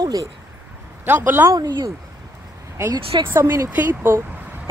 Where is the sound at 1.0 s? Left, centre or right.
Right.